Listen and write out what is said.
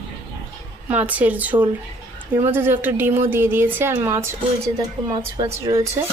মাছের ঝোল, এর মধ্যে দু একটা ডিমও দিয়ে দিয়েছে। আর মাছ, ওই যে দেখো মাছ ফাছ রয়েছে।